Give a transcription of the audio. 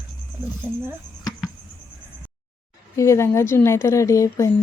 ఈ విధంగా జున్ను అయితే రెడీ అయిపోయింది.